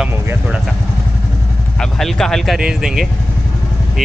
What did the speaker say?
कम हो गया थोड़ा सा। अब हल्का हल्का रेस देंगे।